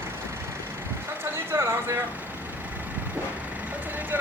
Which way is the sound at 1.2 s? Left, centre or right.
Right.